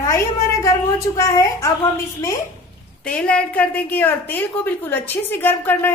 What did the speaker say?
कढ़ाई हमारा गर्म हो चुका है। अब हम इसमें तेल ऐड कर देंगे और तेल को बिल्कुल अच्छे से गर्म करना है।